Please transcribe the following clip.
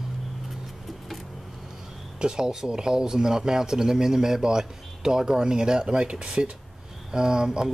Just hole sawed holes, and then I've mounted them in there by die grinding it out to make it fit. I'm